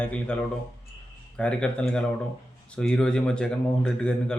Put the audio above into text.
నాయకుల్ని కలవడం, కార్యకర్తలను కలవడం. సో ఈరోజేమో జగన్మోహన్ రెడ్డి గారిని.